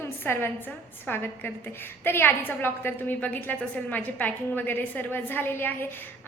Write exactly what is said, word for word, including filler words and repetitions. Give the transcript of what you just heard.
तुमचं सर्वांचं स्वागत करते. तर या आधीचा ब्लॉग तर तुम्ही बघितलाच असेल, माझी पॅकिंग वगैरे सर्व झालेली आहे.